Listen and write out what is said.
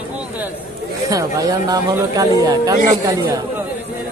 ভাইয়ার নাম হলো কালিয়া। কার নাম কালিয়া?